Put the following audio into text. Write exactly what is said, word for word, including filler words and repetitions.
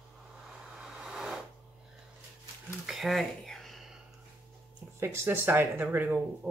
Okay. Fix this side, and then we're gonna go